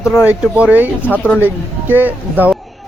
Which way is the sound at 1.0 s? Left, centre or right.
Left.